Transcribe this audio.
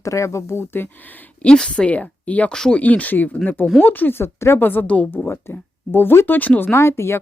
Треба бути. І все. І якщо інший не погоджується, то треба задовбувати. Бо ви точно знаєте, як.